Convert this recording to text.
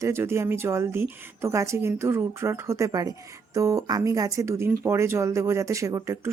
যদি আমি জল দিই তো গাছে কিন্তু রুট রট হতে পারে। তো আমি গাছে দুদিন পরে জল দেবো যাতে শেকড়টা একটু।